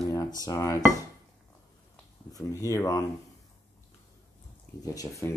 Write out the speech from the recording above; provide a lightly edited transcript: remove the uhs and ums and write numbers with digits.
The outside, and from here on, you get your finger.